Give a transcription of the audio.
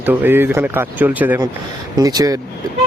তো এই এখানে কাজ চলছে দেখুন, নিচে।